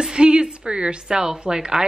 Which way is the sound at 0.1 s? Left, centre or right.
Right.